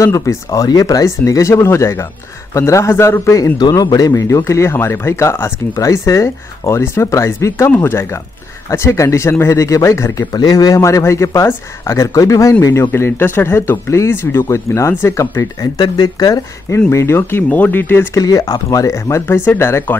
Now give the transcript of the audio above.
Rupees और ये price negotiable हो जाएगा। 15,000 रुपये इन दोनों बड़े मेंढियों के लिए हमारे भाई का आस्किंग प्राइस है और इसमें प्राइस भी कम हो जाएगा। अच्छे कंडीशन में है देखिए भाई, घर के पले हुए हमारे भाई के पास। अगर कोई भी भाई इन मेंढियों के लिए इंटरेस्टेड है तो प्लीज़ वीडियो को इत्मीनान से कंप्लीट एंड तक देखकर इन मेंढियों की मोर डिटेल्स के लिए आप हमारे अहमद भाई से डायरेक्ट।